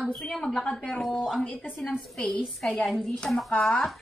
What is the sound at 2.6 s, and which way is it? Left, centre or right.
Speech, left.